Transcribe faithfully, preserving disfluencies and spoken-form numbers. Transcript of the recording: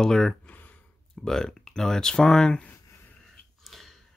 But no, it's fine.